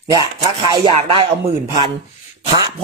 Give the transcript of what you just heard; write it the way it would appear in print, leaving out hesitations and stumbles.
เนี่ยถ้าใครอยากได้เอาหมื่นพันพระ